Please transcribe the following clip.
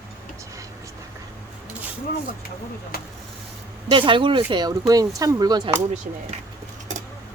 자, 여기다가. 그러는 건 잘 고르잖아. 네, 잘 고르세요. 우리 고객님 참 물건 잘 고르시네요.